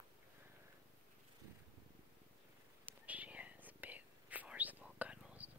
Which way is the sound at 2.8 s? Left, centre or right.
Centre.